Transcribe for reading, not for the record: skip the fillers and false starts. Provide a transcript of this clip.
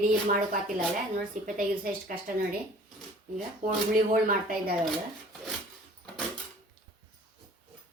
ನೀರು ಮಾಡೋಕ್ಕಾಗಿಲ್ಲಲ್ಲ ನೋಡಿ, ಸಿಪ್ಪೆ ತೆಗೆದು ಸಹ ಎಷ್ಟು ಕಷ್ಟ ನೋಡಿ. ಈಗ ಹೋಳು ಹುಳಿ ಹೋಳು ಮಾಡ್ತಾ ಇದ್ದಾಳೆ ಅವಳು.